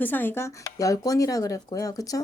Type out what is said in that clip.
그 사이가 10권이라 그랬고요. 그쵸?